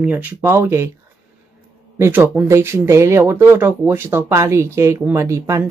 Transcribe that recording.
Me nyuam tsis paub ces nws tsuas kuv ntev tsis ntev li, ua twb ua rau kuv ua tsis tau pa li ces kuv mam dim pa.